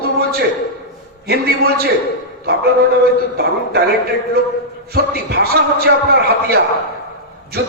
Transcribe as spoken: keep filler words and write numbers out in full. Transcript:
বলছে, হিন্দি বলছে, তো আপনার মনে হয় তো দারুণ ট্যালেন্টেড লোক। সত্যি ভাষা হচ্ছে আপনার হাতিয়ার। যদি।